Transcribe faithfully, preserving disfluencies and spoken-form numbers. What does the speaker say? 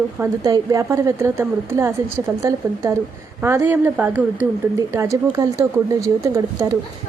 అందుతాయి. వ్యాపారవేత్తలు తమ వృత్తిలో ఆశించిన ఫలితాలు పొందుతారు. ఆదాయంలో బాగా వృద్ధి ఉంటుంది. రాజభోగాలతో కూడిన జీవితం గడుపుతారు.